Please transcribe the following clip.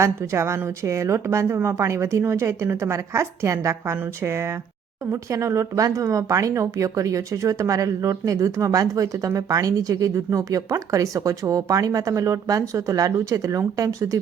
બાંધતું જવાનું છે. લોટ બાંધવામાં પાણી વધી ન જાય તેનું તમારે ખાસ ધ્યાન રાખવાનું છે. મુઠિયાનો લોટ બાંધવામાં પાણીનો ઉપયોગ કર્યો છે. જો તમારે લોટને દૂધમાં બાંધવો હોય તો તમે પાણીની જગ્યાએ દૂધનો ઉપયોગ પણ કરી શકો છો. પાણીમાં તમે લોટ બાંધશો તો લાડુ છે તે લોંગ ટાઈમ સુધી.